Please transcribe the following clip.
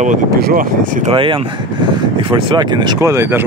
Заводы Peugeot, и Citroën, и Volkswagen, и Шкода, и даже